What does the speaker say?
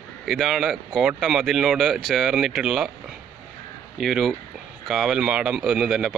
ഇതാണ് കോട്ട മതിലിനോട് ചേർന്നിട്ടുള്ള ഈ ഒരു കാവൽ മാടം എന്ന് തന്നെ.